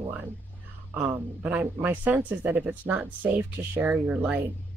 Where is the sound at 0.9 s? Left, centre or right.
Right.